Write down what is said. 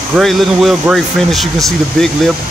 Great looking wheel, great finish. You can see the big lip.